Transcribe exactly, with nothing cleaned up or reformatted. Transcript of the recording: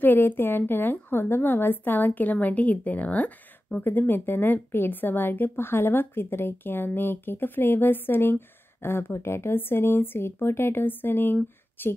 පෙරේතයන්ට නම් හොඳම අවස්ථාවක් කියලා මට හිතෙනවා. මොකද මෙතන පීට්සා වර්ග පහළොවක් විතර. ඒ කියන්නේ එක එක ෆ්ලේවර්ස් වලින්, පොටේටෝස් වලින්, ස්වීට් පොටේටෝස් වලින්.